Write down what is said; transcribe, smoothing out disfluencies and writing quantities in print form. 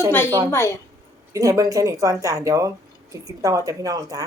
มายิ้มใหม่อ่ะ กินให้เบิ่งแค่นี้ก่อนจ้ะเดี๋ยวสิกินต่อจ้ะพี่น้องจ้า